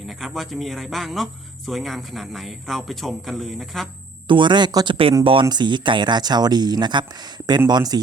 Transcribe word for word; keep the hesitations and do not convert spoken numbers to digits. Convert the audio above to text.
นะครับว่าจะมีอะไรบ้างเนาะสวยงามขนาดไหนเราไปชมกันเลยนะครับ ตัวแรกก็จะเป็นบอนสีไก่ราชาวดีนะครับ เป็นบอนสี